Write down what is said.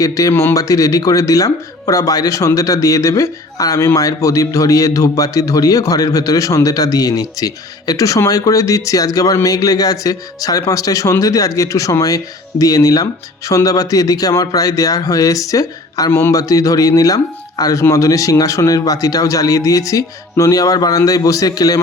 কেটে মোমবাতি রেডি করে দিলাম, ওরা বাইরে সন্ধেটা দিয়ে দেবে। আর আমি মায়ের প্রদীপ ধরিয়ে ধূপবাতি ধরিয়ে ঘরের ভেতরে সন্ধেটা দিয়ে নিচ্ছি। একটু সময় করে দিচ্ছি, আজকে আবার মেঘ লেগে আছে, 5:30টায় সন্ধে দিয়ে আজকে একটু সময় দিয়ে নিলাম। সন্ধ্যাবাতি এদিকে আমার প্রায় দেওয়ার হয়ে এসছে, আর মোমবাতি ধরিয়ে নিলাম। আর মদনের সিংহাসনের বাতিটাও জ্বালিয়ে দিয়েছি। ননি আবার বারান্দায় বসে কেলে।